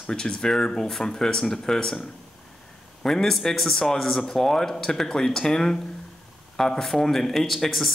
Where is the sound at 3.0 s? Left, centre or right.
Centre.